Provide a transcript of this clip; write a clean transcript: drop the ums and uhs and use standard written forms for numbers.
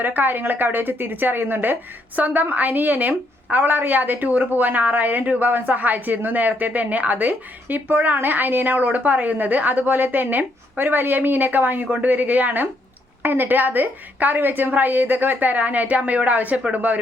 കാര്യങ്ങളൊക്കെ അവിടെ വെച്ച് തിരിച്ചറിയുന്നുണ്ട്. സ്വന്തം അനിയനും അവളറിയാതെ ടൂർ പോകാൻ 6000 രൂപ അവൻ സഹായിച്ചിരുന്നു നേരത്തെ തന്നെ. അത് ഇപ്പോഴാണ് അനിയൻ അവളോട് പറയുന്നത്. അതുപോലെ തന്നെ ഒരു വലിയ മീനൊക്കെ വാങ്ങിക്കൊണ്ട് വരികയാണ്. എന്നിട്ട് അത് കറി വെച്ചും ഫ്രൈ ചെയ്തൊക്കെ തരാനായിട്ട് അമ്മയോട് ആവശ്യപ്പെടുമ്പോൾ അവർ